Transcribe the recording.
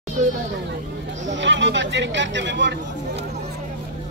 Somba batterie, carte mémoire.